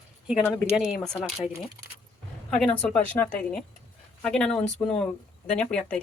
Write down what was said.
ಈಗ ನಾನು ಬಿರಿಯಾನಿ ಮಸಾಲ ಹಾಕ್ತಾಯಿದ್ದೀನಿ. ಹಾಗೆ ನಾನು ಸ್ವಲ್ಪ ಅರಿಶಿನ ಹಾಕ್ತಾಯಿದ್ದೀನಿ. ಹಾಗೆ ನಾನು ಒಂದು ಸ್ಪೂನು ಧನಿಯಾ ಪುಡಿ ಹಾಕ್ತಾಯಿದ್ದೀನಿ.